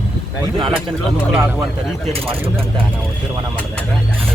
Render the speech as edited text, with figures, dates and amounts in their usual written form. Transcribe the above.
ಒಂದು ನಾಲ್ಕು ಜನಕ್ಕೆ ಅನುಕೂಲ ಆಗುವಂಥ ರೀತಿಯಲ್ಲಿ ಮಾಡಬೇಕಂತ ನಾವು ತೀರ್ಮಾನ ಮಾಡಿದಾಗ.